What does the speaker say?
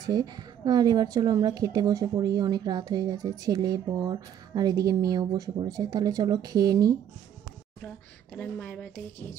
আর এবার চলো আমরা খেতে বসে পড়ি, অনেক রাত হয়ে গেছে। ছেলে, বর আর এদিকে মেয়েও বসে পড়েছে। তাহলে চলো খেয়ে নিই। তাহলে আমি মায়ের বাড়ি থেকে খেয়ে।